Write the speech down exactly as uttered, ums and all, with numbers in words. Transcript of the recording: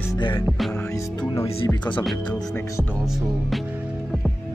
That uh, it's too noisy because of the girls next door, so.